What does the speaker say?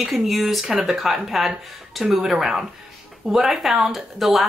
You can use kind of the cotton pad to move it around. What I found the last